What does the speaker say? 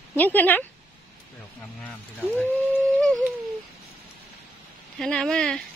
ຍັງຂຶ້ນຫຳ. ດອກງາມໆ ພີ່ນ້ອງເອີຍ. ຫາໜ້າມາ.